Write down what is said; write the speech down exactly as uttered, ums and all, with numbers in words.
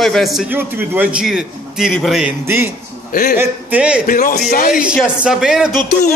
Poi verso gli ultimi due giri ti riprendi Eh, e te però sai riesci a sapere tutto.